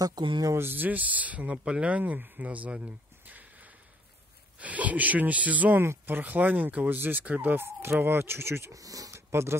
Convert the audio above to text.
Так, у меня вот здесь, на поляне, на заднем, еще не сезон, прохладненько. Вот здесь, когда трава чуть-чуть подрастает.